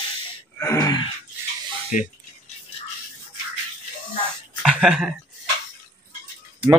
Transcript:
Okay.